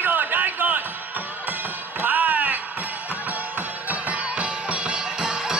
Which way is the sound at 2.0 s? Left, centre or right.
Right.